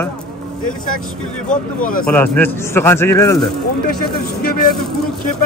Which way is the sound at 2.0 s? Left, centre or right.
Centre.